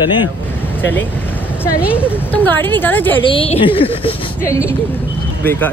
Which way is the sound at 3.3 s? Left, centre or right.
Centre.